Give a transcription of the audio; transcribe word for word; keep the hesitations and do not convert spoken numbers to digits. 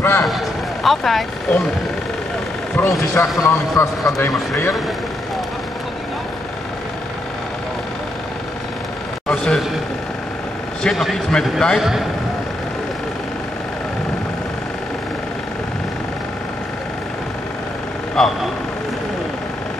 Gevraagd Altijd. Om voor ons die zachte landing vast te gaan demonstreren. Als er zit nog iets met de tijd. Oh.